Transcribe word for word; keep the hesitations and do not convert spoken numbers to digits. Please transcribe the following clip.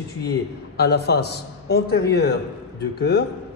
Situé à la face antérieure du cœur.